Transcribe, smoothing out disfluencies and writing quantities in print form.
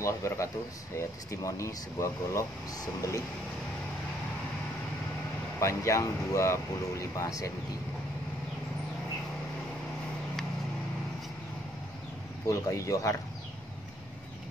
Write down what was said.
Wabarakatuh. Saya testimoni sebuah golok sembelih panjang 25 cm, full kayu johar.